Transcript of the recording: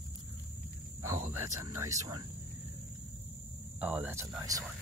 Oh, that's a nice one. Oh, that's a nice one.